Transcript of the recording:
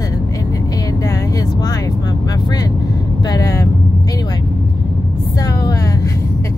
And his wife, my friend. But anyway, so.